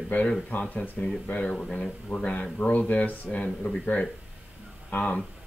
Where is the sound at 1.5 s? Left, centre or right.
Centre.